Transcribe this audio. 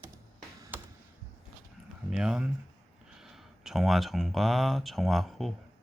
하면 정화 전과 정화 후.